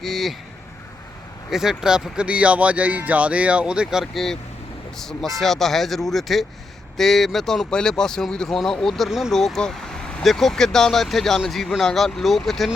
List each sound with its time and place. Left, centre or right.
0.0 s speech: centre
1.5 s speech: centre
4.0 s speech: centre